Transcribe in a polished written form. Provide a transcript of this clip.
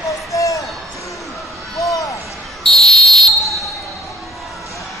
Almost there. 2, 1.